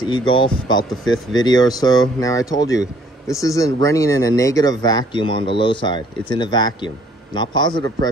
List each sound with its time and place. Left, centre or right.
0.0 s speech: centre